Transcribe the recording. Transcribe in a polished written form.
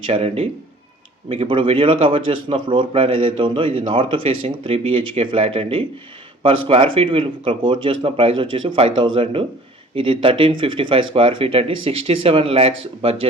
ఇచ్చారండి. మీకు ఇప్పుడు వీడియోలో కవర్ చేస్తున్న ఫ్లోర్ ప్లాన్ ఏదైతే ఉందో, ఇది north facing 3 BHK flat అండి. Per square feet వీళ్ళు కోట్ చేస్తున్న ప్రైస్ వచ్చేసి 5,000. ఇది 1355 స్క్వేర్ ఫీట్ అండి. 67 lakhs budget.